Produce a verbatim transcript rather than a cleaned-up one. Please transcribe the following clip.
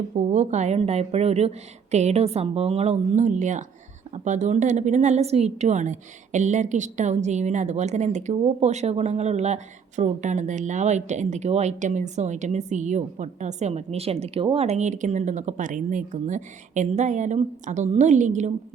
പൂവോ കായോ ഉണ്ടായപ്പോഴോ ഒരു കേടോ സംഭവങ്ങളോ ഒന്നുമില്ല. അപ്പോൾ അതുകൊണ്ട് തന്നെ പിന്നെ നല്ല സ്വീറ്റുമാണ്, എല്ലാവർക്കും ഇഷ്ടമാവും ചെയ്യും. പിന്നെ അതുപോലെ തന്നെ എന്തൊക്കെയോ പോഷക ഗുണങ്ങളുള്ള ഫ്രൂട്ടാണിത്. എല്ലാ വൈറ്റ എന്തൊക്കെയോ വൈറ്റമിൻസോ വൈറ്റമിൻ സിയോ പൊട്ടാസ്യമോ മഗ്നീഷ്യം എന്തൊക്കെയോ അടങ്ങിയിരിക്കുന്നുണ്ടെന്നൊക്കെ പറയുന്ന കേൾക്കുന്നു. എന്തായാലും അതൊന്നും ഇല്ലെങ്കിലും.